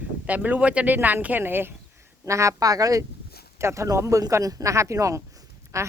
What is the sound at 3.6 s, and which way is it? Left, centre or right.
Speech, right.